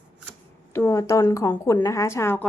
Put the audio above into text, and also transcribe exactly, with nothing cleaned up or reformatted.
ตัวตนของคุณนะคะ ชาวก